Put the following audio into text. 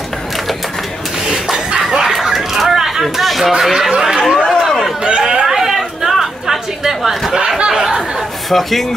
Alright, I'm not touching that one. I am not touching that one. Fucking.